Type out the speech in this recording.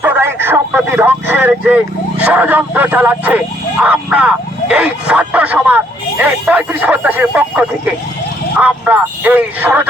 সাম্প্রদায়িক সম্প্রতি ধ্বংসের যে ষড়যন্ত্র চালাচ্ছে, আমরা এই ছাত্র সমাজ, এই 35 প্রত্যাশীর পক্ষ থেকে আমরা এই ষড়যন্ত্র।